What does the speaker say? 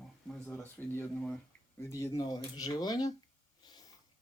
Ми зараз від'єднали живлення.